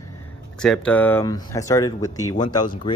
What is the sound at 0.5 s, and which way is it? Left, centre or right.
Speech, centre.